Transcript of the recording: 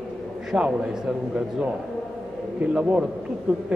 Sciaula è stato un garzone che lavora tutto il